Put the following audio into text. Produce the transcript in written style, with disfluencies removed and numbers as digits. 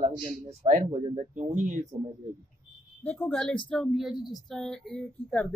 لنگھ جاندیاں، ایکسپائر ہو جاندا، کیوں نہیں ایہہ سمجھدے ہیگے؟ دیکھو، گل اس طرح ہوندی ہے جی، جس طرح ایہہ کی کردے۔